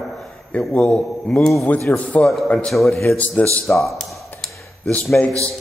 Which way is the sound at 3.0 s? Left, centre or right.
Left.